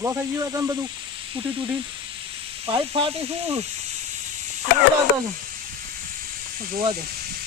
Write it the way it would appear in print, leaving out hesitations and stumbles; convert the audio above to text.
થઈ ગયું હોય બધું તૂટી તૂટી પાઇપ ફાટી. શું લાગે છે? જોવા દે.